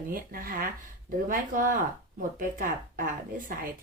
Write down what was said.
นี้นะคะ หรือไม่ก็หมดไปกับนิสัย